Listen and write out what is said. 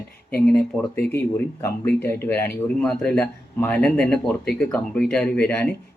എങ്ങനെ പുറത്തേക്ക് urine complete ആയിട്ട് വരാൻ, യൂറിൻ മാത്രമല്ല മലം തന്നെ പുറത്തേക്ക് കംപ്ലീറ്റ് ആയിട്ട് വരാൻ.